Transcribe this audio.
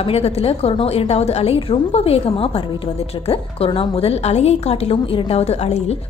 தமிழகத்துல கொரோனா இரண்டாவது அலை ரொம்ப வேகமா பரவிட்டு வந்துட்டு இருக்கு. கொரோனா முதல் அலையை காட்டிலும் இரண்டாவது அலையில்